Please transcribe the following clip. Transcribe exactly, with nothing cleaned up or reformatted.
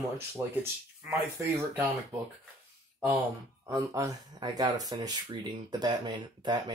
Much like it's my favorite comic book. Um, um I, I gotta finish reading the Batman, Batman.